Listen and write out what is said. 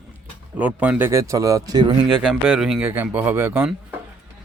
Load point থেকে চলে যাচ্ছি রোহিঙ্গা ক্যাম্পে। রোহিঙ্গা ক্যাম্পে হবে এখন।